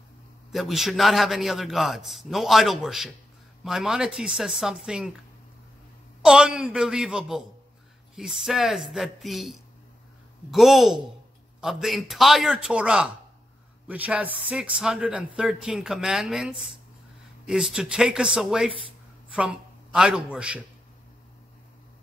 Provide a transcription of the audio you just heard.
That we should not have any other gods, no idol worship. Maimonides says something unbelievable. He says that the goal of the entire Torah, which has 613 commandments, is to take us away from idol worship.